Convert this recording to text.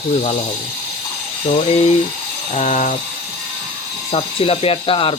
খুবই ভালো হবে। তো এই সাপচিলা পেয়ারটা আর